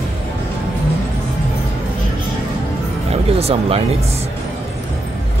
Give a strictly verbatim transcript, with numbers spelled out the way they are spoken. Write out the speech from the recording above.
And we get some Linux.